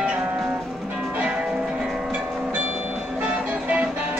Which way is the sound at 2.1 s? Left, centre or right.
Right.